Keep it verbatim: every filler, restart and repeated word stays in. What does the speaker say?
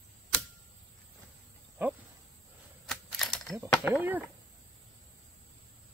Oh, you have a failure?